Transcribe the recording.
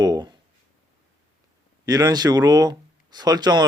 이런 식으로 설정을.